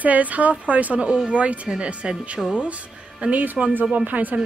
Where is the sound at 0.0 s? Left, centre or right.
Right.